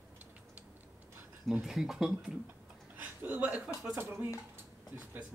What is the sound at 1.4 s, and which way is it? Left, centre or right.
Speech, centre.